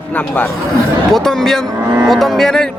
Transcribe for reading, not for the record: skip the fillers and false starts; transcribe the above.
Number. প্রথম বিয়ানের।